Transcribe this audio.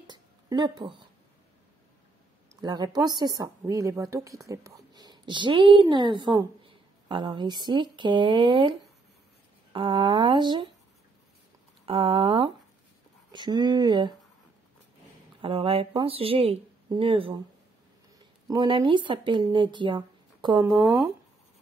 Le port. La réponse, c'est ça. Oui, les bateaux quittent les ports. J'ai 9 ans. Alors ici, quel âge as-tu? Alors la réponse, j'ai 9 ans. Mon amie s'appelle Nadia. Comment?